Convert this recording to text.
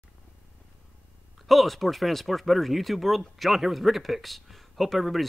Hello, sports fans, sports bettors, and YouTube world. John here with Rickit Picks. Hope everybody's